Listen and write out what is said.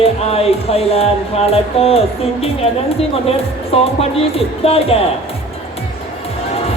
AI Thailand Character Singing and Dancing Contest 2020 ได้แก่